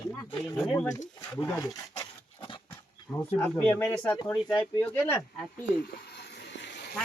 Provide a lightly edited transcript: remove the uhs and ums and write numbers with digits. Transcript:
बुझा दो मौसी। आप भी हमारे साथ थोड़ी चाय पियोगे ना? આ પી.